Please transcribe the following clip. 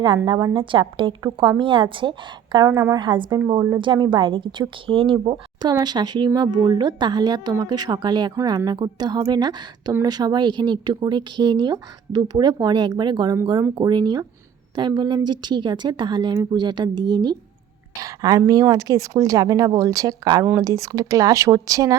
রান্নাবান্নার চাপটা একটু কমই আছে, কারণ আমার হাজব্যান্ড বললো যে আমি বাইরে কিছু খেয়ে নিব। তো আমার শাশুড়ি মা বলল তাহলে আর তোমাকে সকালে এখন রান্না করতে হবে না, তোমরা সবাই এখানে একটু করে খেয়ে নিও, দুপুরে পরে একবারে গরম গরম করে নিও। তো আমি বললাম যে ঠিক আছে, তাহলে আমি পূজাটা দিয়ে নিই। আর মেয়েও আজকে স্কুল যাবে না বলছে, কারণ ওদের স্কুলে ক্লাস হচ্ছে না।